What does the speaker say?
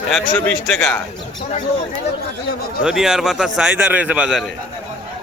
120 টাকা। ধনিয়ার পাতার চাহিদা রয়েছে বাজারে।